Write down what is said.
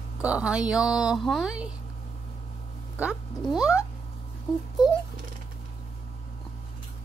Kahayahay. Kapwa. Pupo.